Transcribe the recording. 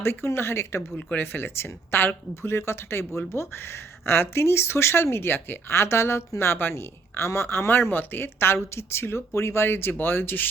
সাবেকুন নাহার একটা ভুল করে ফেলেছেন, তার ভুলের কথাটাই বলবো। তিনি সোশ্যাল মিডিয়াকে আদালত না বানিয়ে আমার মতে তার উচিত ছিল পরিবারের যে বয়োজ্যেষ্ঠ।